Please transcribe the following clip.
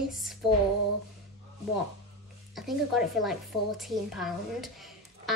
This for what? I think I got it for like £14.